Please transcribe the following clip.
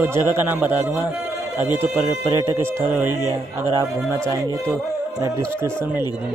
तो जगह का नाम बता दूंगा। अब ये तो पर्यटक स्थल हो ही गया, अगर आप घूमना चाहेंगे तो मैं डिस्क्रिप्शन में लिख दूंगा।